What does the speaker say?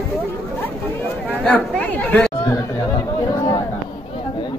Ya, biar kelihatan belakang.